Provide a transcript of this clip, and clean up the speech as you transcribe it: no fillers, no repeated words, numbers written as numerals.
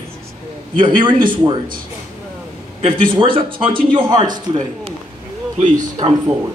You're hearing these words. If these words are touching your hearts today, please come forward.